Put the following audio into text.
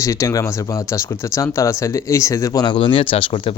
ট্যাংরা মাছের পোনা চাষ করতে চান তারা চাইলে এই সাইজের পোনাগুলো নিয়ে চাষ করতে।